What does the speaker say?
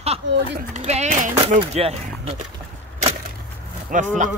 Oh, just bam. Move, Jay. I'm gonna smack.